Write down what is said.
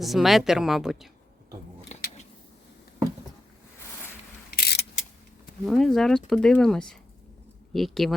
З метр, мабуть. Так вот. Ну і зараз подивимось, які вони.